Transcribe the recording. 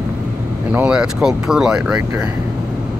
And all that's called perlite right there.